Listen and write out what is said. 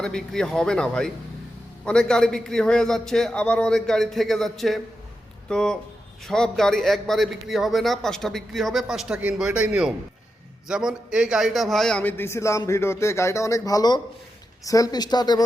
বিক্রি হবে না ভাই। অনেক গাড়ি বিক্রি হয়ে যাচ্ছে, আবার অনেক গাড়ি থেকে যাচ্ছে। তো সব গাড়ি একবারে বিক্রি হবে না, পাঁচটা বিক্রি হবে, পাঁচটা কিনবো, এটাই নিয়ম। যেমন এই গাড়িটা ভাই আমি দিছিলাম ভিডিওতে, গাড়িটা অনেক ভালো, সেলফ স্টার্ট এবং।